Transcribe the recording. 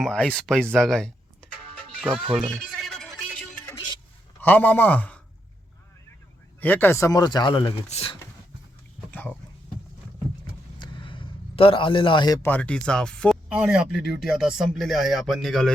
Ice पाईस जागा आहे, cup holder. हा मामा, हे काय समोरच आहे, आलं लगेच. हो, तर आलेला आहे पार्टीचा फोन आणि आपली ड्युटी आता संपलेली आहे. आपण निघालोय.